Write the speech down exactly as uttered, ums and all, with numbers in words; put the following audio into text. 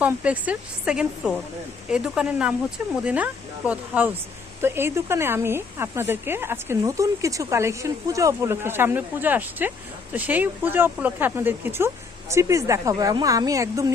কমপ্লেক্সের second floor. এই দোকানের নাম হচ্ছে Medina cloth house. তো এই দোকানে আমি আপনাদেরকে আজকে নতুন কিছু কালেকশন, পূজা উপলক্ষে, সামনে পূজা আসছে, তো সেই পূজা উপলক্ষে আপনাদের কিছু থ্রি পিস দেখাবো। এবং আমি একদম।